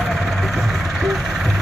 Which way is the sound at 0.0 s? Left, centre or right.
Centre.